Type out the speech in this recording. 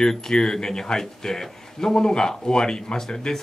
19年に入ってのものが終わりました。で、